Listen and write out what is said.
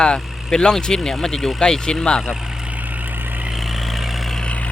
เป็นร่องชิ้นเนี่ยมันจะอยู่ใกล้ชิ้นมากครับ